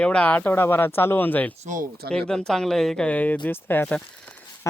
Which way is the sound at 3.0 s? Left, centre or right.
Left.